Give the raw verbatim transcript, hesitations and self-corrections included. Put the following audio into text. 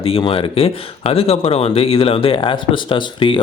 அதிகமாக இருக்குது. அதுக்கப்புறம் வந்து இதில் வந்து ஆஸ்பெஸ்டாஸ் ஃப்ரீ.